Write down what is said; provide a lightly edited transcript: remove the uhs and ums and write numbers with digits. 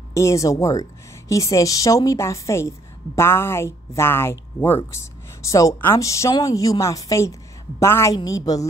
Is a work. He says, show me thy faith by thy works. So I'm showing you my faith by me believing.